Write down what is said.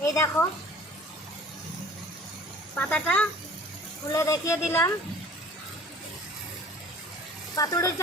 এই দেখো, পাতাটা খুলে দেখিয়ে দিলাম। পাতুরিটা।